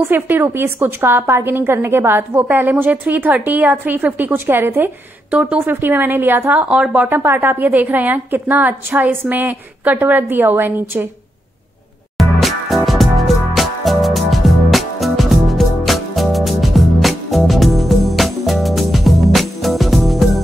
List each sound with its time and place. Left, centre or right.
0.0 s a woman's voice: right
5.3 s speech: centre
5.7 s a woman's voice: right; by 7.1 s centre
7.1 s a woman's voice: right
12.2 s music: centre